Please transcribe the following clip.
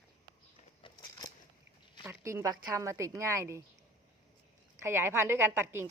ตัดกิ่งปักชำมาติดง่ายดี ขยายพันธุ์ด้วยการตัดกิ่ง